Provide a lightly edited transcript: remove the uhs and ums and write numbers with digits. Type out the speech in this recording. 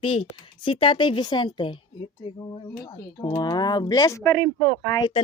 Si Tatay Vicente. Wow, blessed pa rin po kahit.